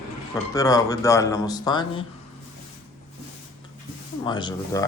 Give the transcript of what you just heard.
Квартира в ідеальному стані. Майже в ідеальному.